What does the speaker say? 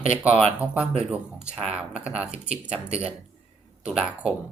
พยากรณ์กว้างๆโดยรวมของชาวลัคนาราศีพิจิกประจำเดือน ตุลาคม